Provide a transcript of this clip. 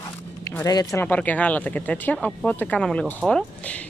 Ωραία, γιατί θέλω να πάρω και γάλατα και τέτοια. Οπότε κάναμε λίγο χώρο.